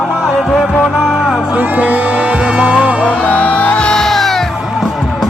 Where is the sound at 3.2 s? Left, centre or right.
Left.